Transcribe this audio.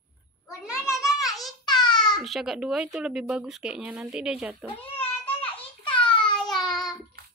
Warna ada hitam. Dicagak dua itu lebih bagus kayaknya, nanti dia jatuh. Warna ada hitam ya.